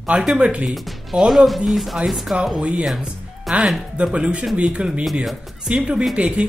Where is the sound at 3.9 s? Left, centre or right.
Right.